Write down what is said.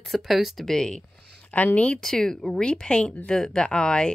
It's supposed to be. I need to repaint the eye.